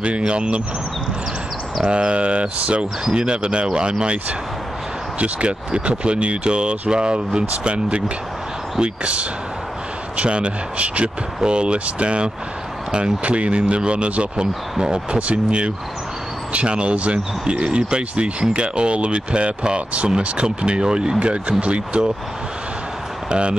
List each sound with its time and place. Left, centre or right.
0.0 s speech: right
1.9 s speech: right
5.2 s speech: right